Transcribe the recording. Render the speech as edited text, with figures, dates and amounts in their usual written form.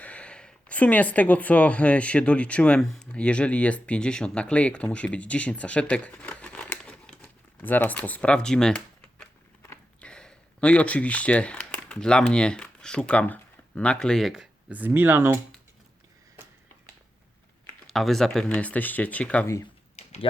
W sumie z tego, co się doliczyłem, jeżeli jest 50 naklejek, to musi być 10 saszetek. Zaraz to sprawdzimy. No i oczywiście dla mnie szukam naklejek z Milanu. A Wy zapewne jesteście ciekawi,